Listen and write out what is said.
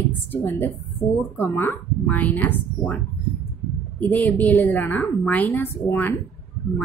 Next வந்து 4, -1. இதை எப்படி எழுதலாம்னா -1.